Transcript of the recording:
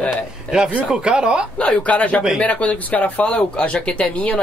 Já viu que o cara, ó. Não, e o cara já, a primeira coisa que os caras falam, a jaqueta é minha, não.